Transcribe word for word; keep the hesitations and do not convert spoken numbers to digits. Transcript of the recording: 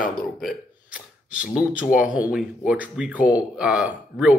A little bit. Salute to our homie, what we call uh, Real.